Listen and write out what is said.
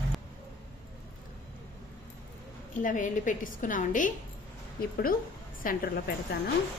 ఇలా వేళ్ళు పెట్టేసుకున్నామండి. ఇప్పుడు సెంటర్లో పెడతాను.